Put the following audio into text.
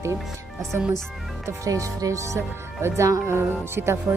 असं मस्त fresh fresh सीताफळ.